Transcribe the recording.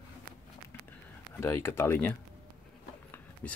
Ada ikat talinya. Bisa.